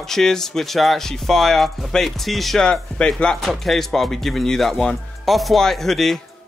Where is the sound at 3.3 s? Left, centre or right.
Centre.